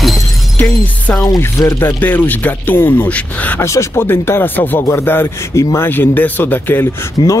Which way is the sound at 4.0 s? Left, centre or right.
Left.